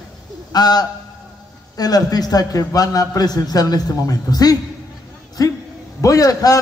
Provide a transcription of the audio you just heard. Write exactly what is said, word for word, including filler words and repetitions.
A el artista que van a presenciar en este momento. ¿Sí? ¿Sí? Voy a dejar.